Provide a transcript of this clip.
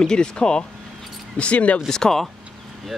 And get his car. You see him there with his car.